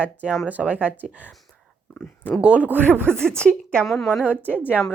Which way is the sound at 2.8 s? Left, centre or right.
Right.